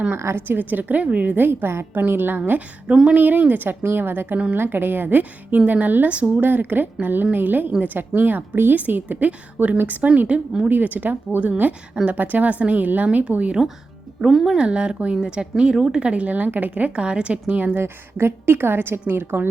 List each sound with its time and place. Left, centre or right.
0.2 s a woman's voice: right
0.4 s a woman's voice: right
1.9 s a woman's voice: right
2.8 s speech: centre
3.2 s a woman's voice: right
10.7 s a woman's voice: right
14.2 s a woman's voice: centre; by 17.6 s right
17.7 s a woman's voice: right